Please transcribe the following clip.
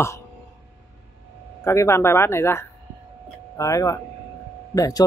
Các cái van bypass này ra. Đấy các bạn, để cho.